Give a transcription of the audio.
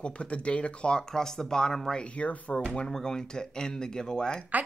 We'll put the date across the bottom right here for when we're going to end the giveaway.